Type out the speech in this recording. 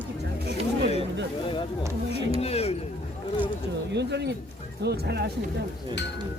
잘 우리 위원장님이 더 잘 아시니까.